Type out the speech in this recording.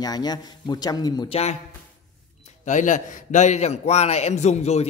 Nhà nhá, 100.000 một chai. Đấy là đây chẳng qua này em dùng rồi.